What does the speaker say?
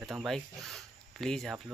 हूँ bike. Please आप लोग।